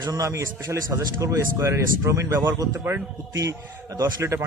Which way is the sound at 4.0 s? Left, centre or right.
Right.